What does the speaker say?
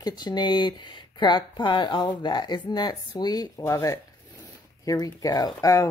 KitchenAid, crock pot, all of that. Isn't that sweet? Love it. Here we go. Oh,